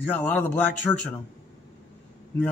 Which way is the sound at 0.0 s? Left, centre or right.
Centre.